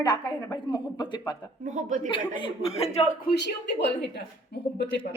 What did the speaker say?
ডাকাই না বাড়িতে মহব্বতে পাতা। মহব্বতে পাতা। খুশি অব্দি বলে এটা মহব্বতে পাতা।